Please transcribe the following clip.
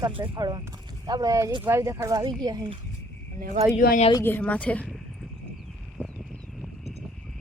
દેખાડવા. આપણે એક વાવી દેખાડવા આવી ગયા છે અને વાવી જો અહીંયા આવી ગયા છે માથે.